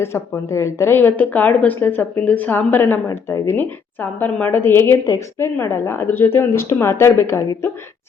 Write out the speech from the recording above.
ಸೊಪ್ಪು ಅಂತ ಹೇಳ್ತಾರೆ. ಇವತ್ತು ಕಾಡು ಬಸಳೆ ಸೊಪ್ಪಿಂದು ಸಾಂಬಾರನ್ನು ಮಾಡ್ತಾಯಿದ್ದೀನಿ. ಸಾಂಬಾರು ಮಾಡೋದು ಹೇಗೆ ಅಂತ ಎಕ್ಸ್ಪ್ಲೇನ್ ಮಾಡಲ್ಲ, ಅದ್ರ ಜೊತೆ ಒಂದಿಷ್ಟು ಮಾತಾಡಬೇಕಾಗಿತ್ತು.